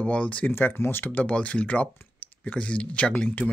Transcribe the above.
Balls, in fact, most of the balls will drop because he's juggling too many.